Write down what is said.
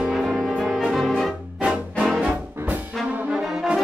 (no speech)